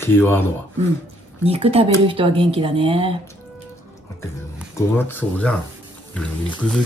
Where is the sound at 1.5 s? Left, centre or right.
Centre.